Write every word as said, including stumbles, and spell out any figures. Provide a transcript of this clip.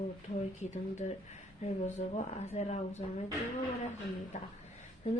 돌 기둥들을 부수고 아세라 우상을 찍어버렸습니다. 그는.